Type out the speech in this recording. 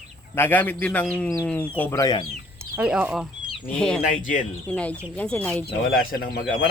Nagamit din ng Cobra yan. Ay, oo. Ni Ayan. Nigel. Si Nigel. Yan si Nigel. Nawala siya ng.